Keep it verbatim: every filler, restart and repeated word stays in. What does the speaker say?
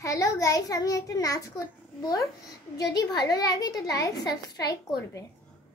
Hello guys, আমি একটা নাচ করবো, যদি ভালো লাগে তো লাইক সাবস্ক্রাইব করবে।